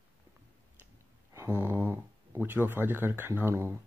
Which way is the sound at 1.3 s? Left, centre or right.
Right.